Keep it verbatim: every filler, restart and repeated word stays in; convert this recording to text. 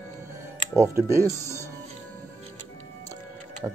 Of the base.